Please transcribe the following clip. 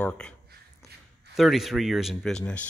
York. 33 years in business.